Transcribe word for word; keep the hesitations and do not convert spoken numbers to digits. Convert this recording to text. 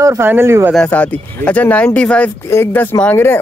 और फाइनल भी बताएं साथ ही। अच्छा नाइन्टी फाइव एक दस मांग रहे हैं।